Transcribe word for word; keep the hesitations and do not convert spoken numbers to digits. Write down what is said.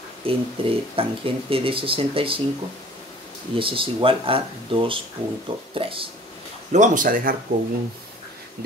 entre tangente de sesenta y cinco, y ese es igual a dos punto tres. Lo vamos a dejar con un